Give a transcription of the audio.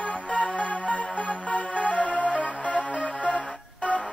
(no speech)